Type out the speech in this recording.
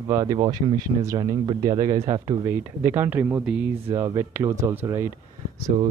The washing machine is running, but the other guys have to wait. They can't remove these wet clothes also, right? So